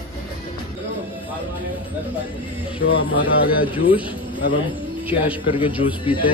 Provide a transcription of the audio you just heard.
तो हमारा आ गया जूस, अब हम चैश करके जूस पीते हैं।